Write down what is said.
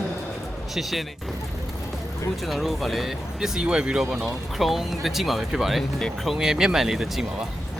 ရှင်းရှင်းလေးအခုကျွန်တော်တို့ဗာလဲပစ္စည်းဝယ်ပြီးတော့ပေါ့နော် Chrome တကြည့်မှာပဲဖြစ်ပါတယ်။ Chrome ရဲ့မျက်မှန်လေးတကြည့်မှာပါ။